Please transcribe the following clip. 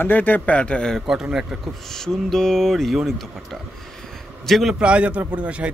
100 কটনের একটা খুব সুন্দর ইউনিক দোপাট্টা, যেগুলো প্রায় আপনার পূর্ণিমা শাড়ি।